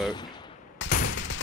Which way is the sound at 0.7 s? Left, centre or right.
Left.